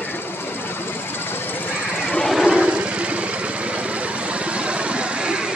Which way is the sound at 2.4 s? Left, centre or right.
Right.